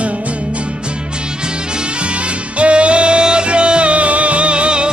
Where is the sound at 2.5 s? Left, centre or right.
Right.